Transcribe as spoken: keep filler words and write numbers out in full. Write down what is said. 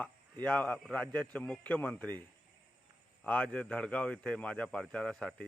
या राज्याचे मुख्यमंत्री आज धडगाव इथे माझ्या प्रचारासाठी.